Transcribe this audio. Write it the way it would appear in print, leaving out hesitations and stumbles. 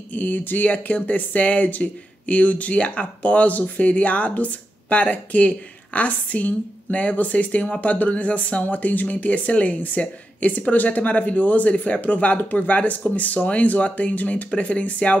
E dia que antecede e o dia após os feriados, para que assim, né, vocês tenham uma padronização, um atendimento e excelência. Esse projeto é maravilhoso, ele foi aprovado por várias comissões, o atendimento preferencial.